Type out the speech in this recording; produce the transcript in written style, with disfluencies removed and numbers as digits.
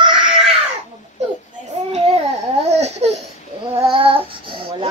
Wala.